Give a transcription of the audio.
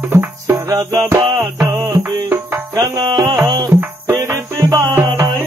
সারা যাবা যদি কেন প্রীতি।